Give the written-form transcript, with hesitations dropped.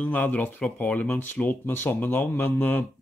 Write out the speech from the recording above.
Er dratt fra Parliaments låt med samme navn, men.